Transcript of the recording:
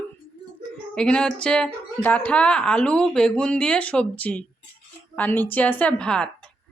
এখানে হচ্ছে ডাঁটা, আলু, বেগুন দিয়ে সবজি, আর নিচে আছে ভাত।